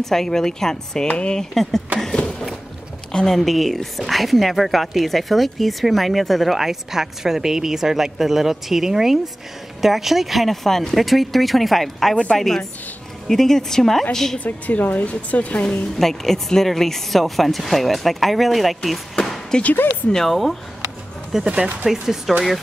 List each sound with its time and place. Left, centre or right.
0.0 s speech: centre
1.0 s speech: left
1.4 s speech: centre
3.1 s speech: centre
3.3 s a woman's voice: centre
14.4 s a woman's voice: left
16.0 s a woman's voice: centre
19.1 s a sound: centre
20.2 s a woman's voice: centre
21.3 s speech: centre